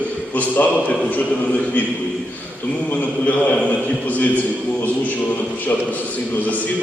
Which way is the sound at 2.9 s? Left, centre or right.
Left.